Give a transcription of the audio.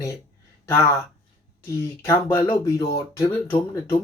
နဲ့ဒါဒီ gamble လုပ်ပြီးတော့